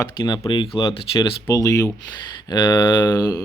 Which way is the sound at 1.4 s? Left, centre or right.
Left.